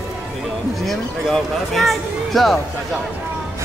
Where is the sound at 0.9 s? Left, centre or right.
Centre.